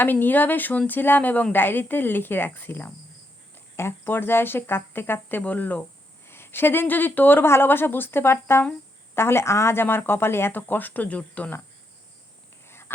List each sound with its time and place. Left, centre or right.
0.0 s speech: left
6.2 s speech: left
12.6 s a sound: left